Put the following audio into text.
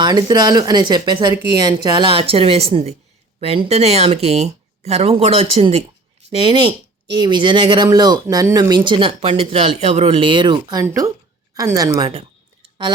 పండితురాలు అని చెప్పేసరికి ఆయన చాలా ఆశ్చర్యం వేసింది. వెంటనే ఆమెకి గర్వం కూడా వచ్చింది. నేనే ఈ విజయనగరంలో నన్ను మించిన పండితురాలు ఎవరూ లేరు అంటూ అందనమాట. అలా.